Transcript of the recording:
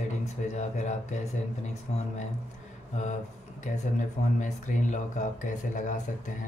Settings पे जाकर आप कैसे इन्फिनिक्स फ़ोन में कैसे अपने फ़ोन में स्क्रीन लॉक आप कैसे लगा सकते हैं।